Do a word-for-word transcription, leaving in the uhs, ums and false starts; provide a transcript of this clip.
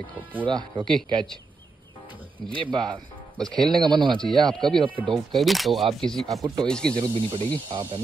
देखो पूरा, okay catch, ये बात। बस खेलने का मन होना चाहिए आपका भी और आपके डॉग का भी, तो आप किसी आपको टॉयज की जरूरत भी नहीं पड़ेगी। आप है ना।